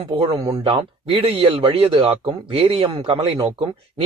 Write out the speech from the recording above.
புகழும் உண்டாம். வீடு இயல் வழியது ஆக்கும் வேரியம் கமலை நோக்கும்.